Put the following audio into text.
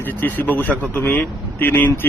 चेसी बघू शकता तुम्ही, 3 इंची.